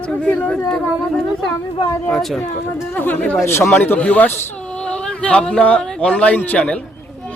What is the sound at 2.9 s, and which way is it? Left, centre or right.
Speech, left.